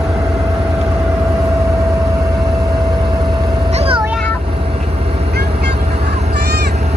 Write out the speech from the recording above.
Có người không?